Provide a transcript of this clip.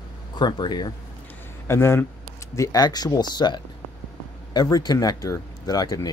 Crimper here. And then the actual set, every connector that I could need.